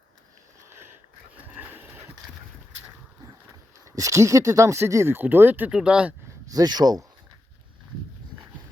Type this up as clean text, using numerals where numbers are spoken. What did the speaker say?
І скільки ти там сидів і куди ти туди зайшов?